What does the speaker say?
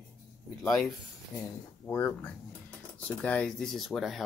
With life and work. So guys, this is what I have.